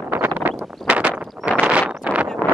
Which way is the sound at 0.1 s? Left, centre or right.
Right.